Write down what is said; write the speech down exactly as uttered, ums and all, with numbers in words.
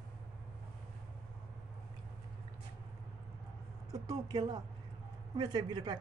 Cutuque lá. Vamos ver se ele vira pra